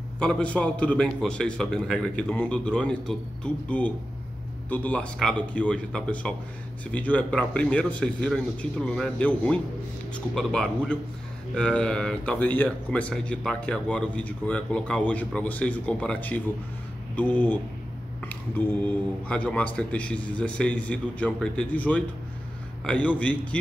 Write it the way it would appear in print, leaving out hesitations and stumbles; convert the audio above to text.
Fala pessoal, tudo bem com vocês? Fabiano Regra aqui do Mundo Drone. Tô tudo lascado aqui hoje, tá pessoal? Esse vídeo é para primeiro, vocês viram aí no título, né? Deu ruim, desculpa do barulho. Talvez ia começar a editar aqui agora o vídeo que eu ia colocar hoje para vocês, o comparativo do Radiomaster TX16 e do Jumper T18. Aí eu vi que